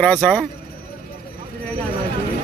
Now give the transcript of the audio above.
రాసా?